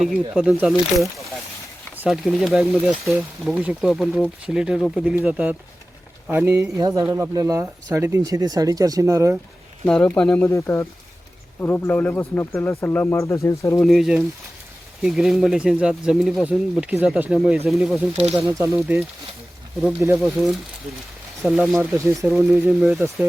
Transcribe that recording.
की उत्पादन चालू होतं. 60 किलोच्या बॅगमध्ये असतं. बघू शकतो आपण, रोप सिलेक्टेड रोपं दिली जातात आणि ह्या झाडाला आपल्याला 350 ते 450 नारळ नारळ पाण्यामध्ये येतात. रोप लावल्यापासून आपल्याला सल्ला, मार्गदर्शन, सर्व नियोजन. ही ग्रीन मलेशियन जात जमिनीपासून बुटकी जात असल्यामुळे जमिनीपासून फळधारणा चालू होते. रोप दिल्यापासून सल्ला, मार्गदर्शन, सर्व नियोजन मिळत असतं.